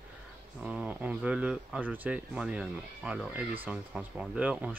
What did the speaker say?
On veut le ajouter manuellement. Alors, édition du transpondeur, on